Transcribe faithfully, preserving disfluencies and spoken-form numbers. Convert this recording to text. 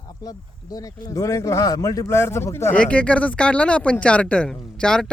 आपला दोन एकर. दोन एक हा मल्टीप्लायरचं फक्त हा. एक एकरच काढला ना आपण चार टन, चार.